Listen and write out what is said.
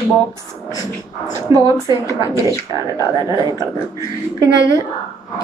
Box എനിക്ക് ഭയങ്കര ഇഷ്ടമാണ് കേട്ടോ, അതാണ് ഞാൻ പറഞ്ഞത്. പിന്നെ ഇത്.